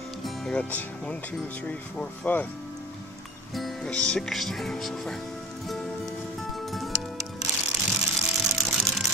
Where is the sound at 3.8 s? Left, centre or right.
Centre.